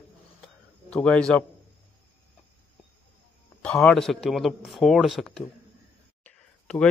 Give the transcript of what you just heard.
तो गाइज आप फाड़ सकते हो, मतलब फोड़ सकते हो। तो गाइज।